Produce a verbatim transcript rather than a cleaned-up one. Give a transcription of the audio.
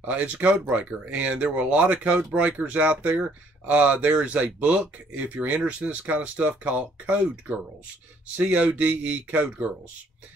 Uh, it's a code breaker, and there were a lot of code breakers out there. Uh, there is a book, if you're interested in this kind of stuff, called Code Girls, C O D E, Code Girls.